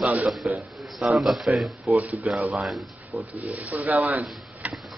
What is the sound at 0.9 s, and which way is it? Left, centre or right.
Speech, centre.